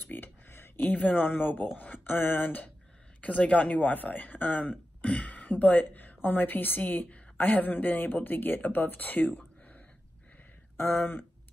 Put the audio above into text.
Speed, even on mobile, and because I got new Wi-Fi. But on my PC, I haven't been able to get above 2.